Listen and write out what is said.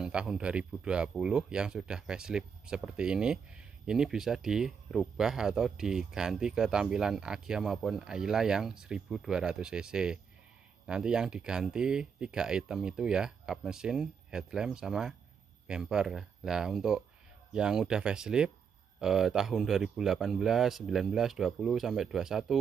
Tahun 2020 yang sudah facelift seperti ini bisa dirubah atau diganti ke tampilan Agya maupun Ayla yang 1200 cc. Nanti yang diganti tiga item itu ya, kap mesin, headlamp, sama bumper. Nah, untuk yang udah facelift tahun 2018, 19, 20 sampai 21.